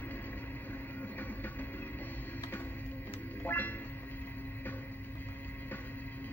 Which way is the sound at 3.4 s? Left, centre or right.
Left.